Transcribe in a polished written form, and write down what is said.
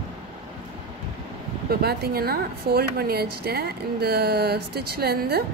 இப்போ பார்த்தீங்கன்னா ஃபோல்ட் பண்ணி வச்சுட்டேன். இந்த ஸ்டிச்லேருந்து.